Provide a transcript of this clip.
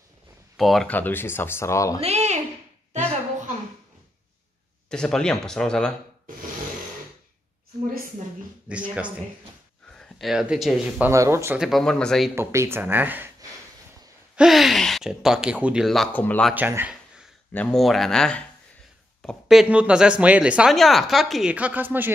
Porka, duši se vsrala. Ne, tebe voham. Te se pa Liam posral zdajle. Samo res smrdi. Disgusting. Ja, te če je že pa naročila, te pa moramo zdaj iti po pice, ne? Če je taki hudi lakom lačen, ne more, ne? Pa 5 minut nazaj smo jedli. Sanja, kaki, kaj smo že?